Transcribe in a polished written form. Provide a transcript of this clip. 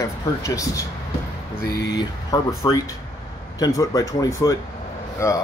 I've purchased the Harbor Freight 10 foot by 20 foot.